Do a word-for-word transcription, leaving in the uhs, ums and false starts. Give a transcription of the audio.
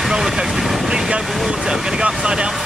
Roller coaster completely over water. We're going to go upside down.